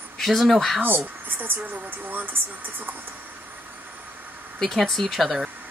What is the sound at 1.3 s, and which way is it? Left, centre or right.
Speech, right.